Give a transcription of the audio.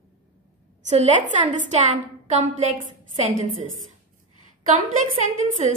So let's understand complex sentences. Complex sentences